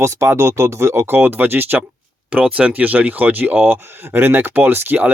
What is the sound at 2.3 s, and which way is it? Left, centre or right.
Speech, right.